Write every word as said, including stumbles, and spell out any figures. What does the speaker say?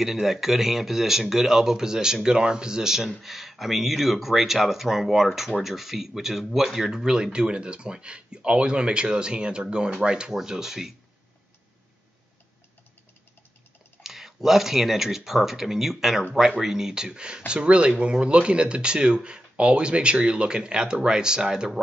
Get into that good hand position, good elbow position, good arm position. I mean, you do a great job of throwing water towards your feet, which is what you're really doing at this point. You always want to make sure those hands are going right towards those feet. Left hand entry is perfect. I mean, you enter right where you need to. So really, when we're looking at the two, always make sure you're looking at the right side. The